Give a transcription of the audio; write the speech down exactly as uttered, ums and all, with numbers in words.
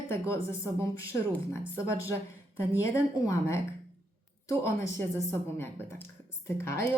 Tego ze sobą przyrównać. Zobacz, że ten jeden ułamek, tu one się ze sobą jakby tak stykają.